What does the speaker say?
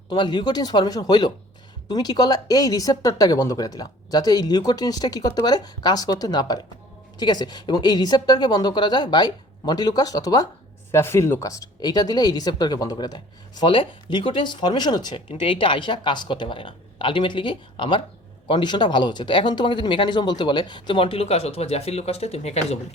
তোমার লিউকোট্রিনস ফর্মেশন হইলো, তুমি কি করলা, এই রিসেপ্টরটাকে বন্ধ করে দিলা, যাতে এই লিউকোট্রিনসটা কি করতে পারে, কাজ করতে না পারে, ঠিক আছে। এবং এই রিসেপ্টরকে বন্ধ করা যায় বাই মন্টিলুকাস্ট অথবা জাফিরলুকাস্ট, এইটা দিলে এই রিসেপ্টরকে বন্ধ করে দেয়, ফলে লিউকোট্রিনস ফর্মেশন হচ্ছে কিন্তু এইটা আইসা কাজ করতে পারে না, আলটিমেটলি কি আমার কন্ডিশনটা ভালো হচ্ছে। তো এখন তোমাকে যদি মেকানিজম বলতে বলে যে মন্টিলুকাস্ট অথবা জ্যাফিরলুকাস্টে, তো মেকানিজম।